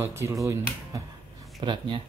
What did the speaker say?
Kilo ini beratnya.